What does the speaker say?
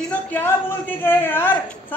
तीनों क्या बोल के गए यार?